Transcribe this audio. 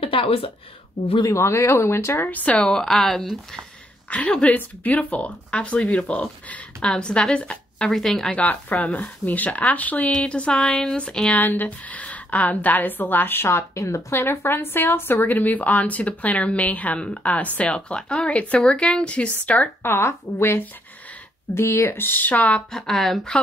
But that was really long ago in winter. So I don't know, but it's beautiful. Absolutely beautiful. So that is everything I got from Meesha Ashley Designs, and that is the last shop in the Planner Friends sale. So we're going to move on to the Planner Mayhem sale collection. All right, so we're going to start off with the shop,